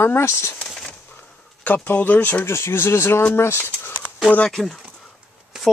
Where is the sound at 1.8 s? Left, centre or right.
Left.